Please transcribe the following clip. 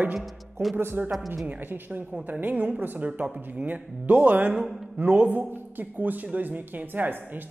Com um processador top de linha. A gente não encontra nenhum processador top de linha do ano novo que custe R$ 2.500. A gente